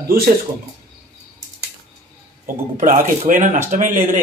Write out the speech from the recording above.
దూసేసుకుందాం. ఒక గుప్పుడు ఆకు ఎక్కువైనా నష్టమేం లేదులే.